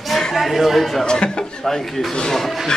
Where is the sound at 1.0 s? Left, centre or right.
Left.